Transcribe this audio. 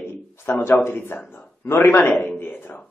stanno già utilizzando. Non rimanere indietro.